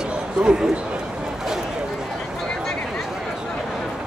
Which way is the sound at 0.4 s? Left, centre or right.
Centre.